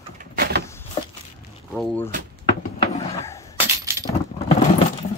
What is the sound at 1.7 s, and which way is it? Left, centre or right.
Speech, centre.